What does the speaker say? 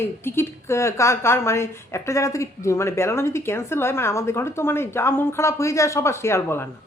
Ticket কার কার মানে একটা জায়গা থেকে মানে বেড়ানো যদি ক্যান্সেল হয়, মানে আমাদের ঘরে তো মানে যা মন খারাপ হয়ে যায় সবার, সে আর বলার না।